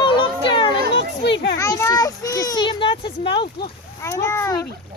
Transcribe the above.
Look, darling, look, sweetheart. I know, You see him? That's his mouth. Look, I know. Look, sweetie.